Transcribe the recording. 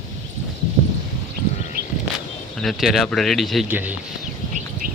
અને અત્યારે આપણે રેડી થઈ ગયા છીએ.